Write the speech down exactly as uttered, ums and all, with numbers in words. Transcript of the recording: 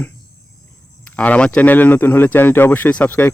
আর আমার চ্যানেলে নতুন হলে চ্যানেলটি অবশ্যই সাবস্ক্রাইব।